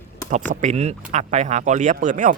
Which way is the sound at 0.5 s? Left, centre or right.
Right.